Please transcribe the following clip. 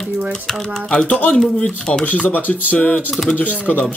Zrobiłeś, o matko. Ale to on mówi, o, musisz zobaczyć, czy to będzie wszystko dobrze.